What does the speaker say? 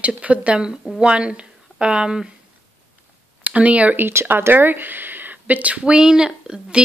To put them one near each other. Between